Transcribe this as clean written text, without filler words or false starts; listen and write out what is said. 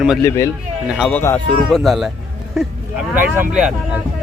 मधली भेल आणि हा बघा, हा सुरू पण झालाय. आम्ही राईड संपले आज.